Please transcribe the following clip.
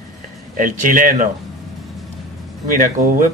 El chileno. Mira, como buen